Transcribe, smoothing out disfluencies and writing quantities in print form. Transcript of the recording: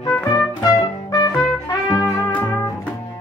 (no speech)